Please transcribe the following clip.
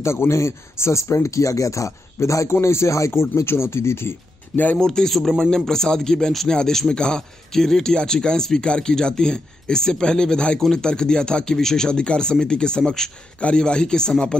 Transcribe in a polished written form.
तक उन्हें सस्पेंड किया गया था। विधायकों ने इसे हाईकोर्ट में चुनौती दी थी। न्यायमूर्ति सुब्रमण्यम प्रसाद की बेंच ने आदेश में कहा कि रिट याचिकाएं स्वीकार की जाती हैं। इससे पहले विधायकों ने तर्क दिया था कि विशेषाधिकार समिति के समक्ष कार्यवाही के समापन।